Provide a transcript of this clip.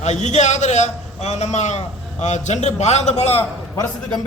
ಹೀಗೆ ಆದರೆ ನಮ್ಮ ಜನರಿಗೆ ಭಾಳ ಅಂದ್ರೆ ಭಾಳ ಪರಿಸ್ಥಿತಿ ಗಂಭೀರ.